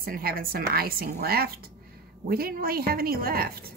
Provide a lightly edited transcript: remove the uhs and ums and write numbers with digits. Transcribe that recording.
And having some icing left. We didn't really have any left.